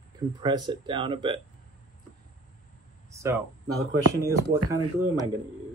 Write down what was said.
Compress it down a bit. So now the question is, what kind of glue am I going to use?